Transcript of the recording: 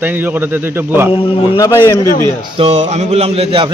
তাই ইয়ে করতে তো এটা বুয়া। মুন্না ভাই এমবিবিএস। তো আমি বললাম যে আপনি।